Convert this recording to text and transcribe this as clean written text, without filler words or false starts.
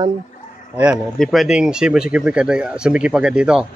Ayan, di pwedeng sumikip agad dito.